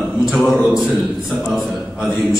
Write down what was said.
متورط في الثقافة، هذه.